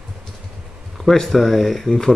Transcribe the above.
Questa è l'informazione.